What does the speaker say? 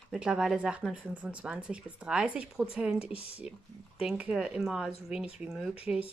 Mittlerweile sagt man 25 bis 30%. Ich denke immer so wenig wie möglich.